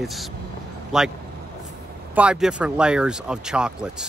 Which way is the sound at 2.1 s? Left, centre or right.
Centre.